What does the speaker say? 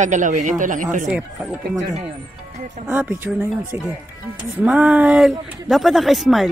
Gagalawin. Ito lang, ito lang. Sige, pag upo mo doon. Ah, picture na yun. Sige. Smile. Dapat naka-smile.